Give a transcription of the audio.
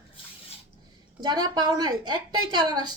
যারা পাও নাই, একটাই কালার আসছে।